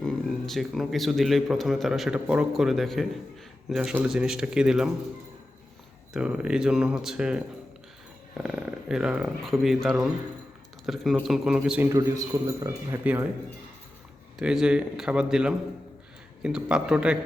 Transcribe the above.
যে কোনো কিছু দিলেই প্রথমে তারা সেটা পরখ করে দেখে যে আসলে জিনিসটা কী দিলাম। তো এই জন্য হচ্ছে এরা খুবই দারুণ। তাদেরকে নতুন কোনো কিছু ইন্ট্রোডিউস করলে তারা খুব হ্যাপি হয়। তো এই যে খাবার দিলাম, কিন্তু পাত্রটা একটু।